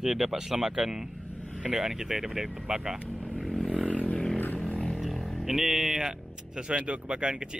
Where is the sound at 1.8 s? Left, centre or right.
Centre.